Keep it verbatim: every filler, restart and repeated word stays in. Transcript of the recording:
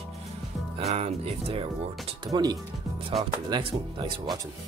and if they're worth the money. I'll talk to you in the next one. Thanks for watching.